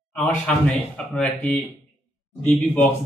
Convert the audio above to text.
আমার সামনে আপনারা একটি ডিবি বক্স।